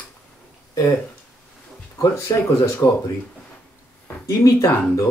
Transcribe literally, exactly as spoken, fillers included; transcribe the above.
Eh, co- sai cosa scopri? Imitando.